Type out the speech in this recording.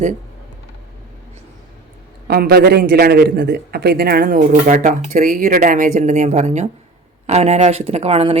9.5 ഇഞ്ചിലാണ് വരുന്നത്. അപ്പോൾ ഇതിനാണ് 100 രൂപ കേട്ടോ. ചെറിയൊരു ഡാമേജ് ഉണ്ടെന്ന് ഞാൻ പറഞ്ഞു. അവനവന്റെ ആവശ്യത്തിനൊക്കെ വേണമെന്നുണ്ടെങ്കിൽ.